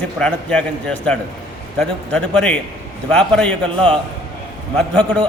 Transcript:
ప్రాణత్యాగం చేస్తాడు. తదుపరి ద్వాపర యుగంలో మధ్వకుడు